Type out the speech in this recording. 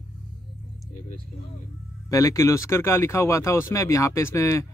पहले किर्लोस्कर का लिखा हुआ था उसमें, अब यहाँ पे इसमें।